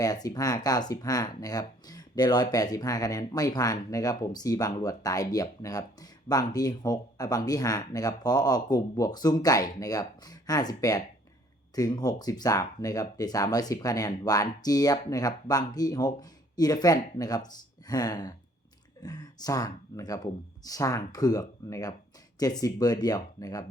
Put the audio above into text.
85 95 นะครับ ได้ 185 คะแนนไม่ผ่านนะครับผม4บังลวดตายเดียบนะครับบังที่6บังที่5นะครับพออกลุ่มบวกซุ้มไก่นะครับ58 ถึง 63 นะครับได้310 คะแนน หวานเจี๊ยบนะครับบังที่6 Elephant นะครับ สร้างนะครับผมสร้างเผือกนะครับ70 เบอร์เดียวนะครับ